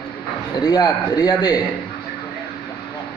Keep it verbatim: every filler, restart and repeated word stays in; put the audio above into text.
Riyad, রিয়াদে।